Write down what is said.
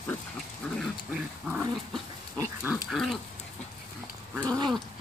(no speech)